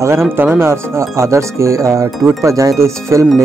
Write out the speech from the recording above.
अगर हम तनन आदर्श के ट्वीट पर जाएं तो इस फिल्म ने